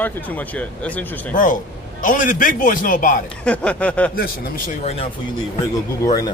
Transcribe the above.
Market too much yet. That's interesting. Bro, only the big boys know about it. Listen, let me show you right now before you leave. Ready to go Google right now.